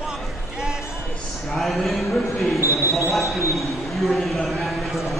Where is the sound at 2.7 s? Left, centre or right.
Right.